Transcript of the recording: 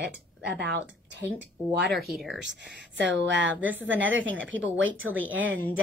About tanked water heaters. So this is another thing that people wait till the end.